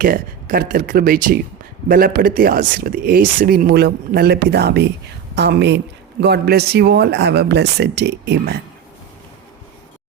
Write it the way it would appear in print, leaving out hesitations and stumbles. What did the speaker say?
கர்த்தர் கிருபை செய்யும். பலப்படுத்தி ஆசீர்வதி. இயேசுவின் மூலம் நல்ல பிதாவே, ஆமேன். God bless you all. Have a blessed day. Amen.